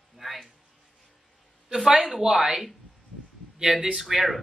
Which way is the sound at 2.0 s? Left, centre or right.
Centre.